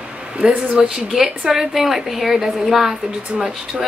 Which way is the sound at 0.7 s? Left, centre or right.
Centre.